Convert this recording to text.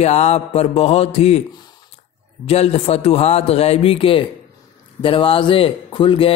आप पर बहुत ही जल्द फतूहात गैबी के दरवाज़े खुल गए।